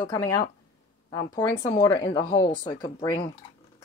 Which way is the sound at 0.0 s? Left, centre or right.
Centre.